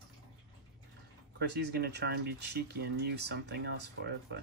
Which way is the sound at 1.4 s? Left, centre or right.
Right.